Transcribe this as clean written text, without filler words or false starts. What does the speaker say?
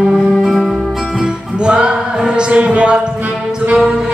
Moi, je broie plutôt.